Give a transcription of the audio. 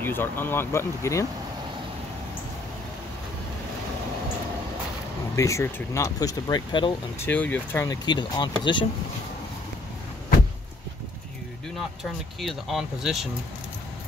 Use our unlock button to get in. Be sure to not push the brake pedal until you have turned the key to the on position. If you do not turn the key to the on position,